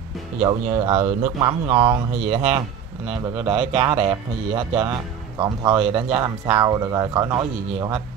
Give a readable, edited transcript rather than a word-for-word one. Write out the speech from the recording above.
Ví dụ như nước mắm ngon hay gì đó ha, anh em đừng có để cá đẹp hay gì hết trơn á. Còn thôi đánh giá 5 sao được rồi, khỏi nói gì nhiều hết.